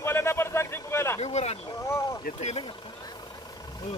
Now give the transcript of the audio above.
वाल्यांना पण सांग शिंकुगायला. वर आणलं. केलं का?